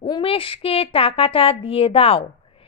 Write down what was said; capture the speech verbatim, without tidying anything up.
উমেশকে টাকাটা দিয়ে দাও।